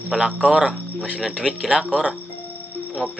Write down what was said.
Pelakor, ngasilin duit gila kor. Ngopi.